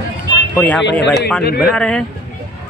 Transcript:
और यहाँ पर ये भाई पान बना रहे हैं।